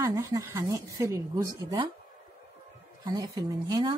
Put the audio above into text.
ان إحنا هنقفل الجزء ده، هنقفل من هنا.